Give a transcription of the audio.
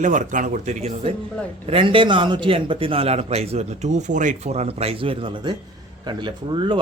വർക്കാണ് കൊടുത്തിരിക്കുന്നത്. 2484 ആണ് പ്രൈസ് വരുന്നത്. 2484 ആണ് പ്രൈസ് വരുന്നുള്ളത്. കണ്ടില്ലേ, ഫുള്ള്.